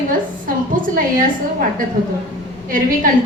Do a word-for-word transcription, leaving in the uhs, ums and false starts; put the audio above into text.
दिवस संपूच नाही असं वाटत होतं. एरवी कंटाळा.